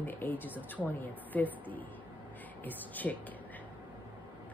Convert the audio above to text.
The ages of 20 and 50 is chicken.